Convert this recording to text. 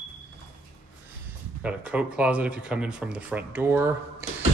Got a coat closet if you come in from the front door.